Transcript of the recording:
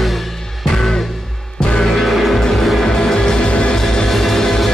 (no speech)